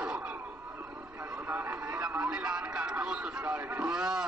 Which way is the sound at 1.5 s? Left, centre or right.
Centre.